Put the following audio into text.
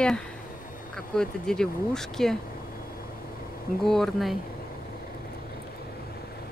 В какой-то деревушке горной.